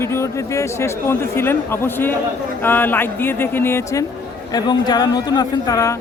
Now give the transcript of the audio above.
ভিডিওটিতে শেষ পর্যন্ত ছিলেন অবশ্যই লাইক দিয়ে দেখে নিয়েছেন, এবং যারা নতুন আছেন তারা।